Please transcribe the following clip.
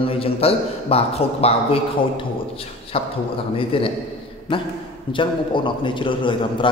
អីចឹងទៅបាទខូចក្បាលវិសខូចធួឆាប់ធួទាំងនេះទេណាអញ្ចឹងបងប្អូនអរគ្នាជ្រើសរើសឲ្យត្រឹមត្រូវ។